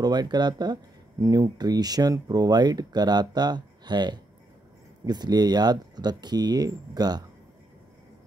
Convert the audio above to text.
Provide कराता है? Nutrition provide कराता है, इसलिए याद रखिएगा।